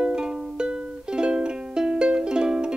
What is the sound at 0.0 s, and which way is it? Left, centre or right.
Music, centre.